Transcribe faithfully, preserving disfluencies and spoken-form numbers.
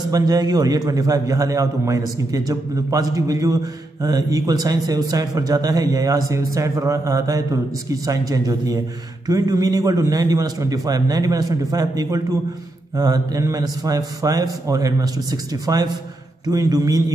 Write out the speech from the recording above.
बन जाएगी और ये ट्वेंटी फाइव यहाँ ले आओ तो माइनस, क्योंकि जब positive value equal sign से उस साइड पर जाता है या यहाँ से उस साइड पर आता है तो इसकी साइन चेंज होती है। Two into mean equal to ninety minus twenty five, ninety minus twenty five equal to ten minus five five और eight minus two sixty five. Two into mean।